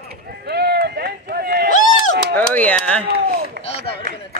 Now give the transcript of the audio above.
Oh, yeah. Oh, that would have been a